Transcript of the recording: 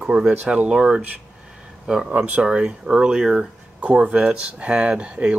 Corvettes had a large, earlier Corvettes had a